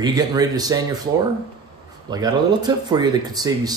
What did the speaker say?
Are you getting ready to sand your floor? Well, I got a little tip for you that could save you